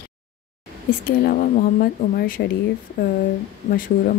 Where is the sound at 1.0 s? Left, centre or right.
Left.